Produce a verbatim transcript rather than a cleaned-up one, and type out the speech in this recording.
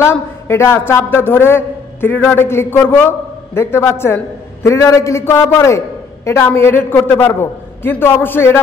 এটা চাপটা ধরে থ্রি ডটে ক্লিক করব। দেখতে পাচ্ছেন থ্রি ডটে ক্লিক করার পরে এটা আমি এডিট করতে পারবো, কিন্তু অবশ্যই এটা।